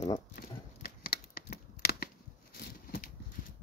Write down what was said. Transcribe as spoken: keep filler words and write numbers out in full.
Voilà.